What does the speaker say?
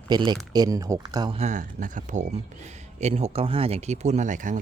เป็นเหล็ก N695 นะครับผม N695 อย่างที่พูดมาหลายครั้ง